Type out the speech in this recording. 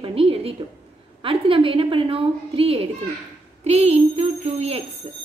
பண்ணி எழுதிட்டோம். அடுத்து நம்ம என்ன பண்ணணும்? 3 எடுக்கணும். 3 into 2x.